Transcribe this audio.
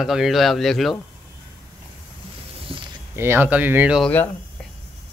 का विंडो है, आप देख लो। ये यहाँ का भी विंडो हो गया।